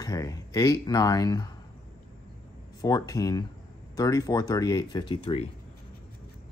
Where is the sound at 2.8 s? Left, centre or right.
Centre.